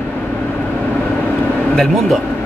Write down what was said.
Del mundo.